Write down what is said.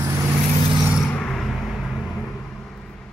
(no speech)